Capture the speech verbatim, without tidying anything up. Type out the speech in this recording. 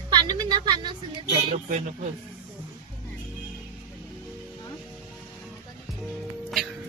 పన్ను మీద పన్ను వస్తుంది.